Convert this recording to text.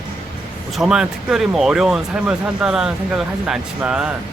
뭐 저만 특별히 뭐 어려운 삶을 산다라는 생각을 하진 않지만.